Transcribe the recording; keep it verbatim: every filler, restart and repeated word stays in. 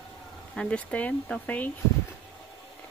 Understand, Toffee?